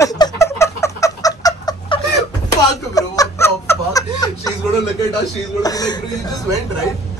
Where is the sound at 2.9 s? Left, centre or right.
Centre.